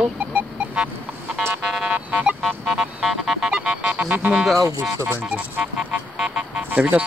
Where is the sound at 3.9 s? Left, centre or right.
Right.